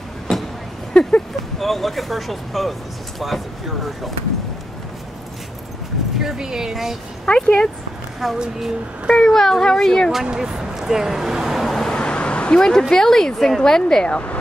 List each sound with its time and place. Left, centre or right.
1.6 s speech: centre
6.2 s speech: centre
7.2 s speech: centre
8.2 s speech: centre
9.1 s speech: centre
10.2 s speech: centre
11.8 s vehicle: centre
12.9 s speech: centre
14.0 s speech: left